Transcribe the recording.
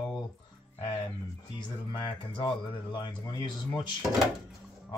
These little markings, all the little lines. I'm going to use as much.